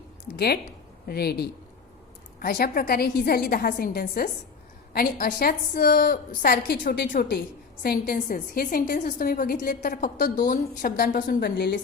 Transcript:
Get ready. अशा प्रकारे ही झाली 10 सेंटेन्सेस आणि अशाच सारखे छोटे छोटे सेंटेन्सेस. हे सेंटेन्सेस तुम्ही बघितले तर फक्त दोन शब्दांपासून बनलेले.